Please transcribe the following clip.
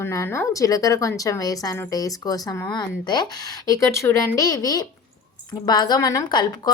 జీలకర్ర కొంచెం వేసాను టేస్ట్ కోసము, అంతే. ఇక్కడ చూడండి, ఇవి బాగా మనం కలుపుకోవాలి.